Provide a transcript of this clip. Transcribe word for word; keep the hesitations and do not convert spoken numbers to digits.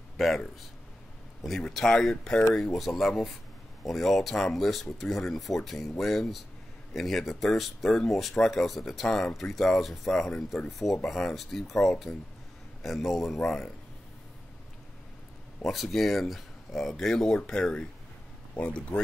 Batters. When he retired, Perry was eleventh on the all-time list with three hundred fourteen wins, and he had the third, third most strikeouts at the time, three thousand five hundred thirty-four, behind Steve Carlton and Nolan Ryan. Once again, uh, Gaylord Perry, one of the great